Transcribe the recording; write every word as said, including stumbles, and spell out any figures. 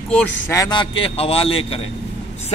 को सेना के हवाले करें।